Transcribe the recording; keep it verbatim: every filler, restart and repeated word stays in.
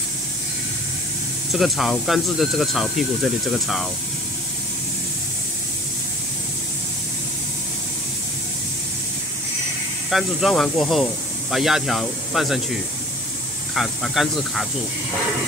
这个槽，杆子的这个槽，屁股这里这个槽。杆子装完过后，把压条放上去，卡，把杆子卡住。